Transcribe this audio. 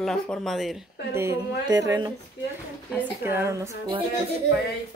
La forma del terreno. Así quedaron los cuartos.